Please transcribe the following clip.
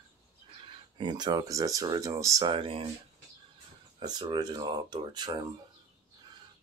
You can tell because that's original siding. That's original outdoor trim.